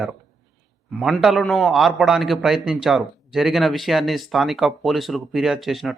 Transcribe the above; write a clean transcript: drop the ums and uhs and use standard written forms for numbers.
మంటలను ఆర్పడానికి ప్రయత్నించారు. జరిగిన విషయాన్ని స్థానిక పోలీసులకు ఫిర్యాదు చేసినట్లు.